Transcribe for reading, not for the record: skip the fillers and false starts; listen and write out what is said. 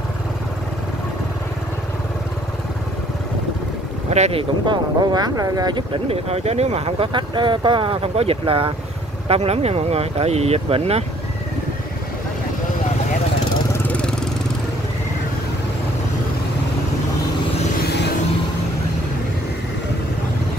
Ở đây thì cũng có một bán ra chút đỉnh vậy thôi, chứ nếu mà không có khách, không có dịch là đông lắm nha mọi người, tại vì dịch bệnh đó.